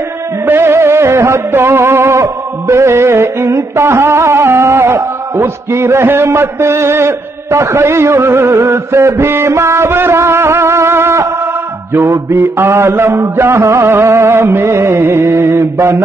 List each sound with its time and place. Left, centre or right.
0.5 s music: right